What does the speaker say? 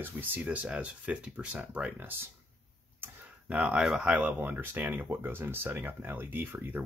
We see this as 50% brightness. Now, I have a high level understanding of what goes into setting up an LED for either.